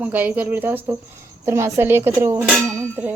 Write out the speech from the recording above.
काही गडबडीत असतो तर मसाले एकत्र होऊ नये म्हणून. तर.